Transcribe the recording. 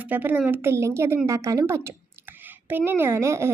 Paper നിങ്ങളുടെ അടുത്തില്ലെങ്കിൽ അത് ഉണ്ടാക്കാനും പറ്റും. പിന്നെ ഞാൻ